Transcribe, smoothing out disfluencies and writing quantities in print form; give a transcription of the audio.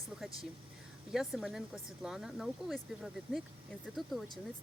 Слухачі, я Семененко Світлана, науковий співробітник Інституту овочівництва.